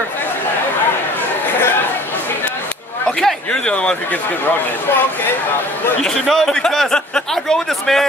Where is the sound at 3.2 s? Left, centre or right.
Centre.